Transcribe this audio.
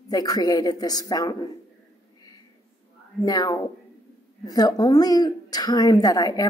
They created this fountain. Now, the only time that I